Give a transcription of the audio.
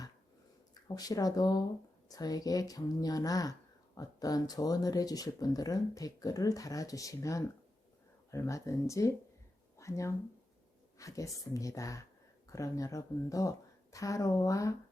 혹시라도 저에게 격려나 어떤 조언을 해주실 분들은 댓글을 달아주시면 얼마든지 환영하겠습니다. 그럼 여러분도 타로와